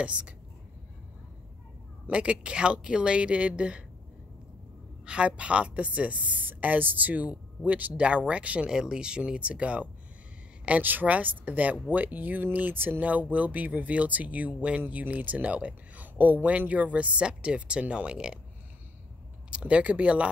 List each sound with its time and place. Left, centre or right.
0.0 s speech: centre
2.0 s speech: centre
5.0 s speech: centre
19.5 s speech: right